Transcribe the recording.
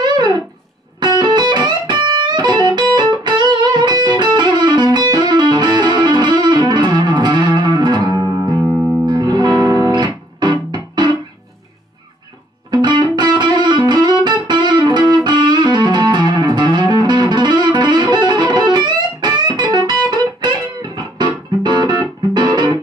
(no speech)